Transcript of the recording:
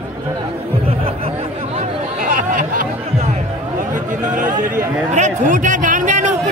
अरे छूट है, जान दे।